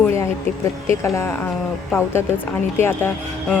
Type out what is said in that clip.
आहेत ते प्रत्येकाला पावतातच आणि ते आता.